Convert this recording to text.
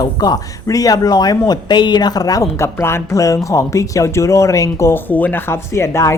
ก็เรียบร้อยหมดตีนะครับผมกับปราณเพลิงของพี่เคียวจูโร่เรงโกคูนะครับเสียดาย